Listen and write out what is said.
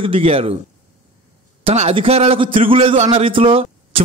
దిగారు. తన అధికారాలకు తిరుగులేదు అన్న రీతిలో.